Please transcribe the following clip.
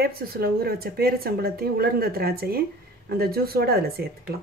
Grape ஜூஸில் ஊற வச்ச பேரிச்சம்பழத்தையும் உலர்ந்த திராட்சையும் அந்த ஜூஸோடு அதில் சேர்த்துக்கலாம்.